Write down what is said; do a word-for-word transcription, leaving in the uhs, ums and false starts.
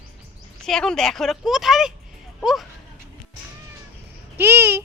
সে এখন দেখো কোথায়, উহ কি।